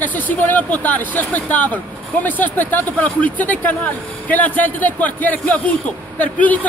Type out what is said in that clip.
Se si voleva potare, si aspettavano, come si è aspettato per la pulizia dei canali che la gente del quartiere qui ha avuto per più di